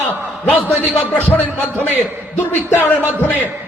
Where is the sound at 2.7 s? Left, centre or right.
Left.